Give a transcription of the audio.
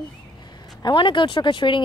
I want to go trick-or-treating.